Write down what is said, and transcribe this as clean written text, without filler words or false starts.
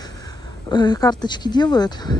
Карточки делают.